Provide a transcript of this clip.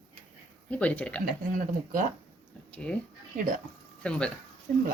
ഇനി പൊരിച്ചെടുക്കാം. അല്ലേ? ഇതിങ്ങോട്ട് മുക്കുക, ഇടുക. സിമ്പിൾ. സിമ്പിളാ.